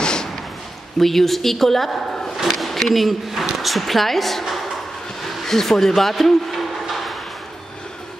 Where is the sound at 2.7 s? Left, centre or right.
Centre.